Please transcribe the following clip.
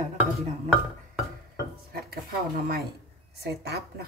เนาะค่ะพี่น้องเนาะ ผัดกะเพราหน่อไม้ใส่ตับเนาะ